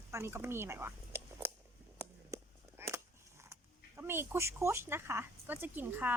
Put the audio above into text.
ตอนนี้ก็มีอะไรวะ ก็มีคุชคุชนะคะ ก็จะกินข้าว